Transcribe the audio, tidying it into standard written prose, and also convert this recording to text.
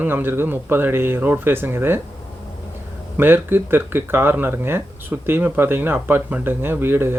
அமைஞ்சிருக்கு. 30 அடி ரோட் ஃபேஸுங்க இது. மேற்கு தெற்கு கார்னருங்க. சுற்றியுமே பார்த்தீங்கன்னா அப்பார்ட்மெண்ட்டுங்க, வீடுங்க.